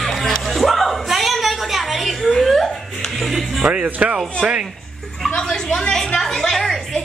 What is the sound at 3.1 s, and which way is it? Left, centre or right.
Music, centre.